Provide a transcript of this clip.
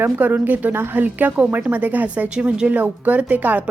करून घेतो ना, हलक्या कोमटमध्ये घासायची, म्हणजे लवकर ते काळपट.